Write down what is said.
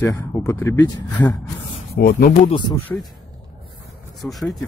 Употребить. Вот, но буду сушить. Сушить и